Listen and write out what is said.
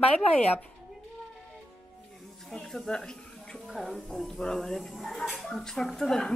Bay bay yap. Mutfakta da çok karanlık oldu buralar hep. Mutfakta da.